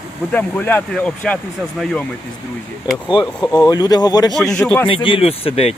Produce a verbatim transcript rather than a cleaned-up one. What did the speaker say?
Будемо гуляти, общатися, знайомитись, друзі. Е, Хо- хо- о, люди говорять, що він вже тут Ось що вас неділю сидить.